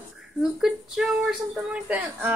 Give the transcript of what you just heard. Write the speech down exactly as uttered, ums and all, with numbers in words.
Kukujo or something like that.